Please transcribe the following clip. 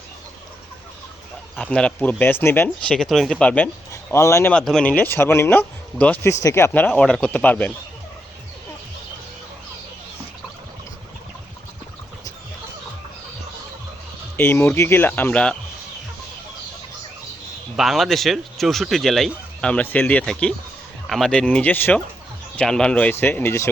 আপনারা পুরো ব্যাচ নেবেন সেক্ষেত্রেও নিতে পারবেন। অনলাইনের মাধ্যমে নিলে সর্বনিম্ন 10 পিস থেকে আপনারা অর্ডার করতে পারবেন। এই মুরগিগুলো আমরা বাংলাদেশের 64 জেলায় আমরা সেল দিয়ে থাকি। আমাদের নিজস্ব যানবাহন রয়েছে, নিজস্ব।